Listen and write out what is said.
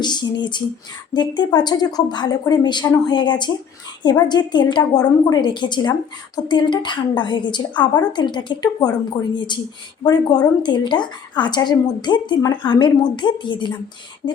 মিশিয়ে নিয়েছি। দেখতেই পাচ্ছ যে খুব ভালো করে মেশানো হয়ে গেছে। এবার যে তেলটা গরম করে রেখেছিলাম, তো তেলটা ঠান্ডা হয়ে গেছিলো, আবারও তেলটাকে একটু গরম করে নিয়েছি। এবারে গরম তেলটা আচারের মধ্যে মানে আমের মধ্যে দিয়ে দিলাম।